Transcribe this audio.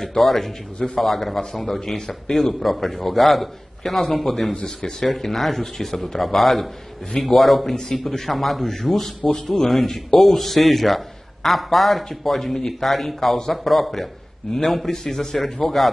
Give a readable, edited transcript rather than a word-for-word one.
A gente inclusive falar a gravação da audiência pelo próprio advogado, porque nós não podemos esquecer que na Justiça do Trabalho vigora o princípio do chamado jus postulandi, ou seja, a parte pode militar em causa própria, não precisa ser advogado.